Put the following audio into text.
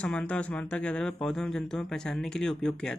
समानता और असमानता के आधार पर पौधों एवं जंतुओं में पहचानने के लिए उपयोग किया।